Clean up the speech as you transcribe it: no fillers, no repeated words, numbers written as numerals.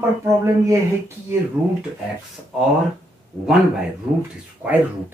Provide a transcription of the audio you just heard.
पर प्रॉब्लम ये है कि ये रूट एक्स और 1 by root square root.